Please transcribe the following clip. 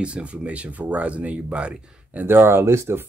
Inflammation from rising in your body. And there are a list of